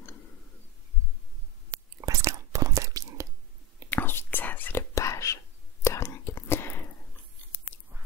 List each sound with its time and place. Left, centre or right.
2.0 s whispering: right
3.9 s whispering: left
4.9 s whispering: left